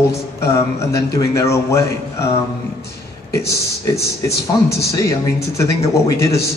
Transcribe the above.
And then doing their own way. It's fun to see. I mean, to think that what we did as